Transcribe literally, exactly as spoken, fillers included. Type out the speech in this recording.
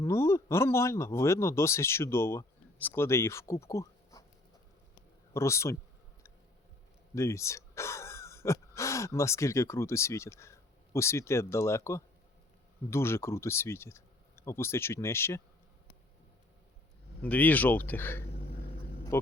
Ну, нормально, видно досить чудово. Склади їх в кубку. Розсунь. Дивіться. Наскільки круто світять. Посвіти далеко. Дуже круто світять. Опусти чуть нижче. Дві жовтих.